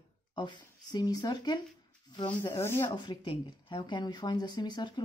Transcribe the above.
of semicircle from the area of rectangle. How can we find the semicircle?